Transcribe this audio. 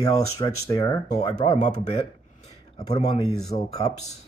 How stretched they are. So I brought them up a bit. I put them on these little cups.